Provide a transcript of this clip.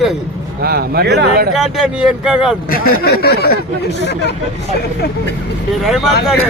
మరి వెనక అంటే నీ వెనక కాదు. నేను ఏమంటాను?